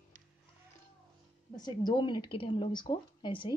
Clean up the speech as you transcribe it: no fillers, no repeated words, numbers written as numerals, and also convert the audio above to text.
बस 1-2 मिनट के लिए हम लोग इसको ऐसे ही।